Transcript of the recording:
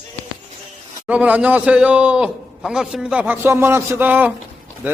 여러분 안녕하세요. 반갑습니다. 박수 한번 합시다. 네.